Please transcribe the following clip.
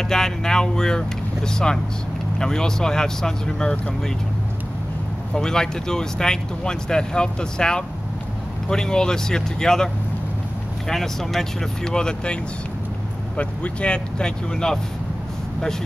That, and now we're the Sons. And we also have Sons of the American Legion. What we like to do is thank the ones that helped us out, putting all this here together. Janice will mention a few other things, but we can't thank you enough, especially.